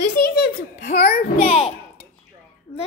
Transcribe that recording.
Lucy's is perfect.